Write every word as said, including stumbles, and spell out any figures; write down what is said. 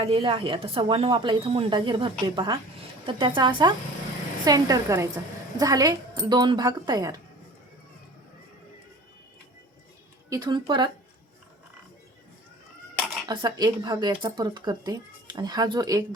आलेला आहे. आता सव्वा नऊ आपला इथं मुंडा घेर भरतोय पहा, तर त्याचा असा सेंटर करायचा. झाले दोन भाग तयार. इथून परत असा एक भाग याचा परत करते आणि हा जो एक.